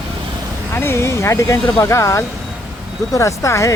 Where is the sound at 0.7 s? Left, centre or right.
Left.